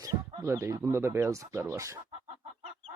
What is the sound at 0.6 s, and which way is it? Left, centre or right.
Speech, right.